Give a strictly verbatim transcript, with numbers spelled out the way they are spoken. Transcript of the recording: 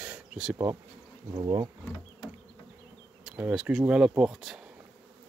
Je sais pas, on va voir. Euh, est-ce que j'ai ouvert la porte?